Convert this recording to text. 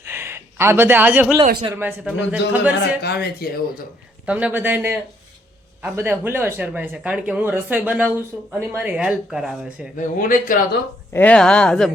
આ બધા આજે હું લેવા શરમાય છે, તમને બધાને ખબર છે? કામેથી આવ્યો તો. તમને બધાને આ બધા હું લેવા શરમાય છે? કારણ કે હું રસોઈ બનાવું છું અને મારી હેલ્પ કરાવે છે. ભાઈ, હું નહીં કરાવતો. એ હા, જો.